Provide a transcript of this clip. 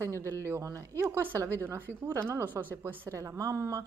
Segno del leone. Io questa la vedo una figura, non lo so se può essere la mamma.